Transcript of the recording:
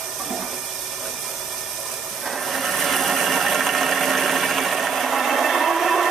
(no speech)